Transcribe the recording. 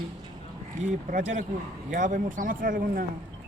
ఈ ప్రజలకు 53 సంవత్సరాలు ఉన్న.